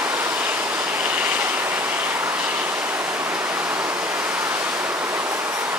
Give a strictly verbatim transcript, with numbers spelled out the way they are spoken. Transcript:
(no speech)